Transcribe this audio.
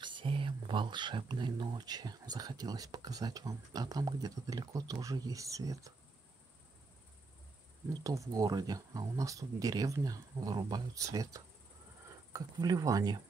Всем волшебной ночи. Захотелось показать вам. А там где-то далеко тоже есть свет. Ну, то в городе, а у нас тут деревня, вырубают свет. Как в Ливане.